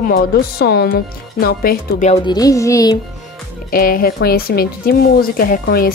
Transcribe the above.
Modo sono, não perturbe ao dirigir, reconhecimento de música,